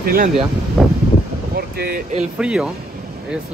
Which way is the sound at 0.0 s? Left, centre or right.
Right.